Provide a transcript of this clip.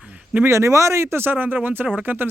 ನಿಮಗೆ ಅನಿವಾರ್ಯ ಇತ್ತು ಸರ್ ಅಂದರೆ ಒಂದು ಸರಿ ಹೊಡ್ಕೊಂತಾನೆ.